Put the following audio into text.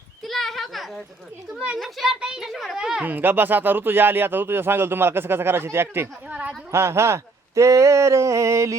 तिला हे का तुम्हाला. गब्बास, आता ऋतुजा आली, आता ऋतुजा सांगेल तुम्हाला कसं कसं करायची ती ॲक्टिंग. हा हा, तेरे.